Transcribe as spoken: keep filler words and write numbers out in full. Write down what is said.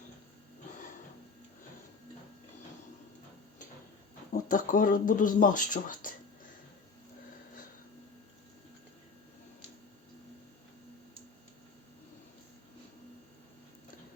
Отако буду змащувати.